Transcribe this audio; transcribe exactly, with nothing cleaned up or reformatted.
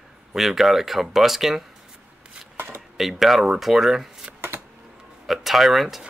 We have got a Combusken, a Battle Reporter, a Tyrant.